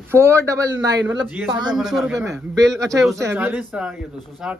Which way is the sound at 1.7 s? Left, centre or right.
Centre.